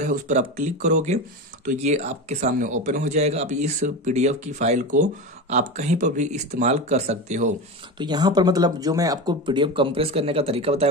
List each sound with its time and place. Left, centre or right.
0.0 s speech: right
8.0 s speech: centre